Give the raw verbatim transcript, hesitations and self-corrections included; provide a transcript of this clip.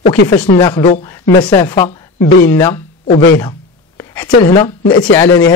وكيفاش ناخذ مسافة بيننا وبينها. حتى لهنا نأتي على نهاية.